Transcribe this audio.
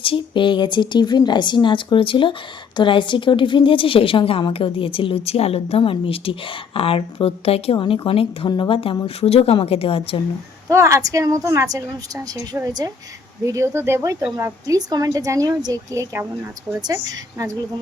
পেয়ে গেছি tiffin. Raisi নাচ করেছিল, তো রাইসিকেও টিফিন দিয়েছে, সেই সঙ্গে আমাকেও দিয়েছে লুচি, আলুর দম আর মিষ্টি। আর প্রত্যয়কে অনেক অনেক ধন্যবাদ এমন সুযোগ আমাকে দেওয়ার জন্য। তো আজকের মতো নাচের অনুষ্ঠান শেষ হয়েছে। ভিডিও তো দেবই, তোমরা প্লিজ কমেন্টে জানিও যে কে কেমন নাচ করেছে। নাচগুলো।